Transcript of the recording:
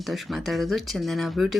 ಸಂತೋಷ್ ಮಾತಾಡೋದು, ಚಂದನ ಬ್ಯೂಟಿ.